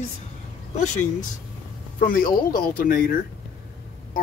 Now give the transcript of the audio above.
These bushings from the old alternator are